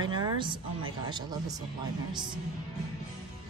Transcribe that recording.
Liners. Oh my gosh, I love his lip liners.